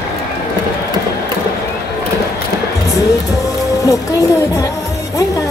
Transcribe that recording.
6回の裏、タイガー